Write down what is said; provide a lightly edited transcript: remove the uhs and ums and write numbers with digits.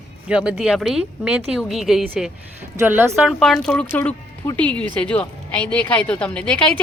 જો આ બધી આપણી મેથી ઉગી ગઈ છે. જો લસણ પણ થોડુંક થોડુંક ફૂટી ગયું છે. જો અહીં દેખાય તો તમને દેખાય છે.